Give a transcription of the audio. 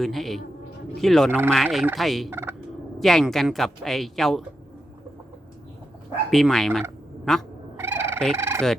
นให้เอง ที่หล่นลงมาเองไทย แย่งกันกับไอ้เจ้า ปีใหม่มันเนาะ ไปเกิด